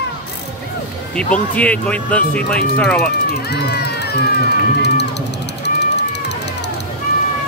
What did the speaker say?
He Bong Tie going third swimmer in Sarawak team.